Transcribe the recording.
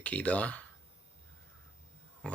Такий, да?